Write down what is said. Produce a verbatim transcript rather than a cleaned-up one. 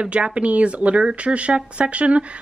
Japanese literature section.